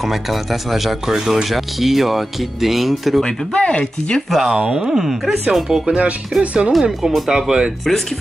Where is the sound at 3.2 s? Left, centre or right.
Left.